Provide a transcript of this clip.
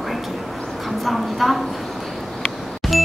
할게요. 감사합니다.